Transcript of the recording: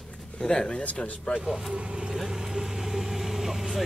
Look at that, I mean, that's going to just break off. You know?